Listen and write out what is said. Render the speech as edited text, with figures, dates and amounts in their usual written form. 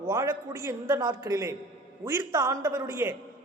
வாழக்கூடிய இந்த நாட்களிலே உயிர்த்த ஆண்டவருடைய